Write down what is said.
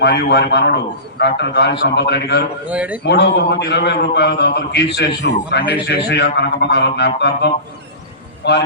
మరియు వారి మనవడు డాక్టర్ గాలి సంపత్ రెడ్డి గారు. మూడవ బహుమతి 20,000 రూపాయల దాతలు కీర్తిశేషులు కండే శేషయ్య కనకమ్మ గారి జ్ఞాపకార్థం వారి.